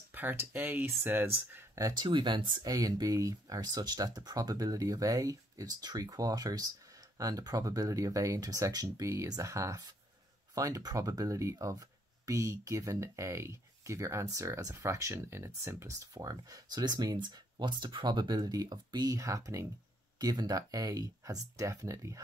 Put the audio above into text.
Part A says two events A and B are such that the probability of A is 3/4 and the probability of A intersection B is a half. Find the probability of B given A. Give your answer as a fraction in its simplest form. So this means, what's the probability of B happening given that A has definitely